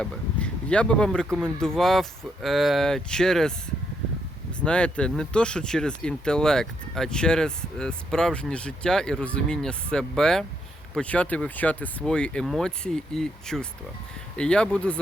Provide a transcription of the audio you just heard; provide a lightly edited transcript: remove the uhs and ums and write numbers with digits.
Я би вам рекомендував через, знаєте, не то, що через інтелект, а через справжнє життя і розуміння себе почати вивчати свої емоції і чувства. І я буду